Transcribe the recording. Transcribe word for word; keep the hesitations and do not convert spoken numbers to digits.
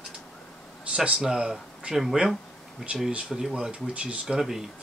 Cessna trim wheel, which I use for the, well, which is going to be